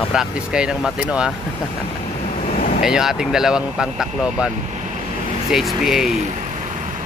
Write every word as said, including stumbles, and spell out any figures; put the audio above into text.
Practice kayo ng matino ha. Ayan yung ating dalawang pang-Tacloban. C H P A.